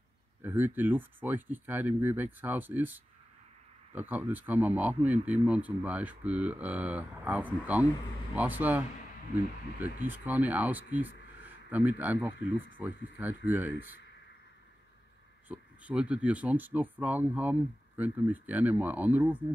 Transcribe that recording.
erhöhte Luftfeuchtigkeit im Gewächshaus ist. Das kann man machen, indem man zum Beispiel auf dem Gang Wasser mit der Gießkanne ausgießt, damit einfach die Luftfeuchtigkeit höher ist. So, solltet ihr sonst noch Fragen haben, könnt ihr mich gerne mal anrufen.